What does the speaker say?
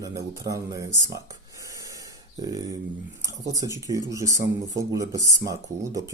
Neutralny smak. Owoce dzikiej róży są w ogóle bez smaku.